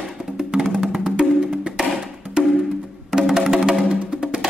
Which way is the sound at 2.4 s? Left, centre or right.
Right.